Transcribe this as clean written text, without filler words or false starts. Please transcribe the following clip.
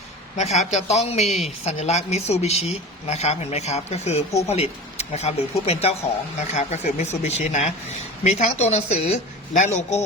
นะครับ จะต้องมีสัญลักษณ์มิตซูบิชินะครับ เห็นไหมครับ ก็คือผู้ผลิตนะครับ หรือผู้เป็นเจ้าของนะครับ ก็คือมิตซูบิชินะ มีทั้งตัวหนังสือและโลโก้